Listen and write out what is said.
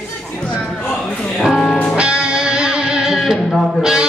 Just gonna knock it over.